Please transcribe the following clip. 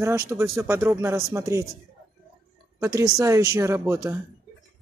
Раз, чтобы все подробно рассмотреть. Потрясающая работа.